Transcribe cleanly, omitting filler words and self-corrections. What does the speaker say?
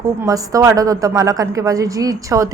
खूप मस्त वाटत होतं मला, कारण की माझी जी इच्छा होती.